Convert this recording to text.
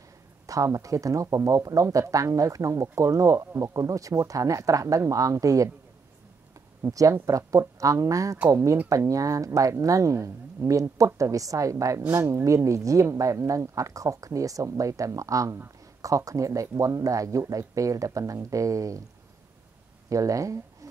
ធម្មធាតុនោះប្រមូលផ្ដុំទៅតាំងនៅក្នុងបុគ្គលនោះ បុគ្គលនោះឈ្មោះថាអ្នកត្រាស់ដឹងមួយអង្គទៀត។ អញ្ចឹងព្រះពុទ្ធអង្គណាក៏មានបញ្ញាបែបហ្នឹង មានពុទ្ធវិស័យបែបហ្នឹង មាននិយមបែបហ្នឹង អត់ខុសគ្នាសូម្បីតែមួយអង្គ ខុសគ្នាដោយបុណ្យ ដោយអាយុ ដោយពេលតែប៉ុណ្្នឹងទេ យល់ទេ?